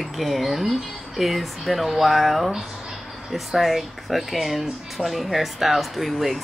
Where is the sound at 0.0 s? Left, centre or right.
Centre.